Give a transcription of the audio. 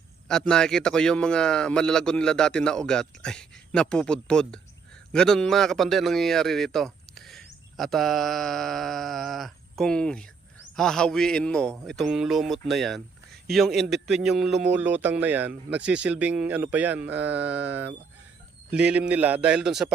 At nakikita ko yung mga malalago nila dati na ugat ay napupudpod. Ganun mga kapandoy ang nangyayari rito. At kung hahawiin mo itong lumot na yan, yung in between yung lumulutang na yan, nagsisilbing ano pa yan, lilim nila dahil doon sa